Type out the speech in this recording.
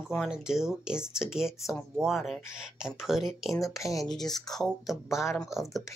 Going to do is to get some water and put it in the pan. You just coat the bottom of the